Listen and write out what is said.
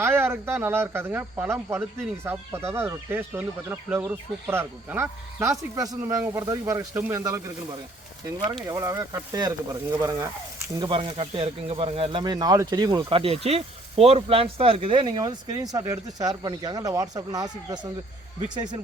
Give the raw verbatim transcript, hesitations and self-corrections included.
காயாக தான் நல்லா இருக்காதுங்க. பழம் பழுத்து நீங்கள் சாப்பிட்டு பார்த்தா தான் அதோட டேஸ்ட் வந்து பார்த்தீங்கன்னா ஃப்ளேவரும் சூப்பராக இருக்கும். ஏன்னா நாசிக் பேஷன் மேங்கோ பொறுத்த வரைக்கும் பாருங்கள், ஸ்டெம் எந்த அளவுக்கு இருக்குன்னு பாருங்கள். இங்கே பாருங்கள், எவ்வளோ அழகாக கட்டையாக இருக்குது பாருங்கள். இங்கே பாருங்கள், இங்கே பாருங்கள், கட்டையாக இருக்குது. இங்கே பாருங்கள், எல்லாமே நாலு செடி உங்களுக்கு காட்டியாச்சு. ஃபோர் பிளான்ட்ஸ் தான் இருக்குது. நீங்கள் வந்து ஸ்க்ரீன்ஷாட் எடுத்து ஷேர் பண்ணிக்காங்க. இல்லை வாட்ஸ்அப்பில் நாசிக் பேஷன் வந்து பிக் சைஸ்னு.